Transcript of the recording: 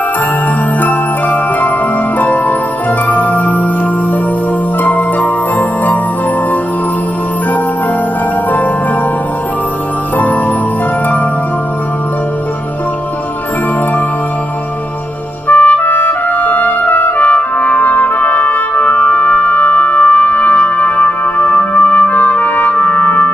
(no speech)